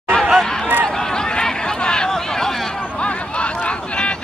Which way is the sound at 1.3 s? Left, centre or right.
Left.